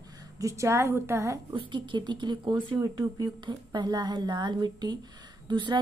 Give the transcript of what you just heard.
जो चाय होता है उसकी खेती के लिए कौन सी मिट्टी उपयुक्त है? पहला है लाल मिट्टी, दूसरा।